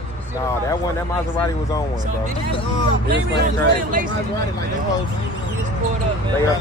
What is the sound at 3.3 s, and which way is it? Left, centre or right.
Speech, right.